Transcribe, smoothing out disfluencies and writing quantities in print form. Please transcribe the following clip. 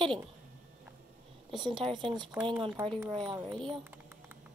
Kidding. This entire thing's playing on Party Royale Radio?